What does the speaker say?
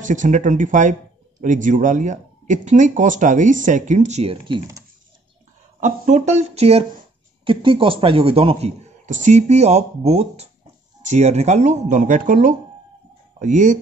625 और एक जीरो बढ़ा लिया, इतनी कॉस्ट आ गई सेकंड चेयर की। अब टोटल चेयर कितनी कॉस्ट प्राइस हो गई दोनों की, तो CP of both chair निकाल लो, दोनों को ऐड कर लो, ये।